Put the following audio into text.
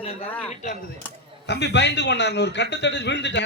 இருட்டா இருந்தது. தம்பி பயந்து கொண்டாங்க. ஒரு கட்டுத்தட்டு விழுந்துட்டான்.